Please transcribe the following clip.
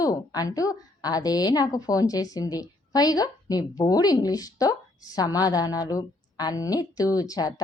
అంటూ అదే నాకు ఫోన్ చేసింది. పైగా నీ బోడి ఇంగ్లీష్తో సమాధానాలు అన్నీ తూచా.